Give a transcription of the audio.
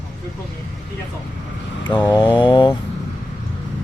ของชุดพวกนี้ที่จะส่ง อ๋อ